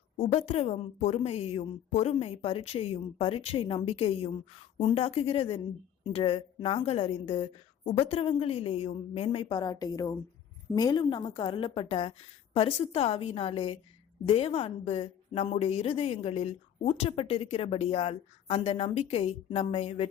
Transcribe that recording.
உபத்திரவம் பொறுமையையும், பொறுமை பரீட்சையும், பரீட்சை நம்பிக்கையையும் உண்டாக்குகிறதென்று நாங்கள் அறிந்து உபத்திரவங்களிலேயும் மேன்மை பாராட்டுகிறோம். மேலும் நமக்கு அருளப்பட்ட பரிசுத்த ஆவியினாலே தேவ அன்பு நம்முடைய இருதயங்களில் ஊற்றப்பட்டிருக்கிறபடியால் அந்த நம்பிக்கை நம்மை.